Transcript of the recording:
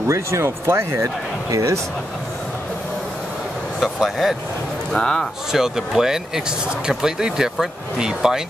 Original flathead is the flathead. So the blend is completely different. The bind.